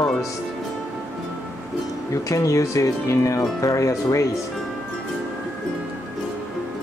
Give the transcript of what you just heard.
First, you can use it in various ways.